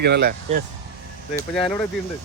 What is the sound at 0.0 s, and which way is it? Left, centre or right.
Speech, right.